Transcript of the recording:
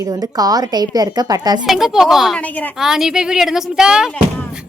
இது வந்து கார் டைப்ல இருக்க பட்டாசு. எங்க போகும் நினைக்கிறேன். நீ போய் வீடியோ எடுங்க சுமிதா.